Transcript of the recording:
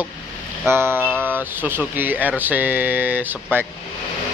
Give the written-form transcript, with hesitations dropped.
Suzuki RC spek.